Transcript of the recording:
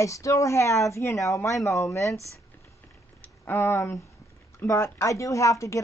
I still have, you know, my moments. But I do have to get